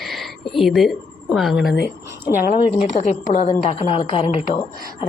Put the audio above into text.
ഇത് വാങ്ങണത്. ഞങ്ങളെ വീടിന്റെ അടുത്തൊക്കെ ഇപ്പോഴും അത് ഉണ്ടാക്കുന്ന ആൾക്കാരുണ്ട് കേട്ടോ.